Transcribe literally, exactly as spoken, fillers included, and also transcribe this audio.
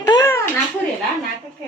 ನಾಲ್ಕೂವರೆ ಅಲ್ಲ, ನಾಲ್ಕಕ್ಕೆ.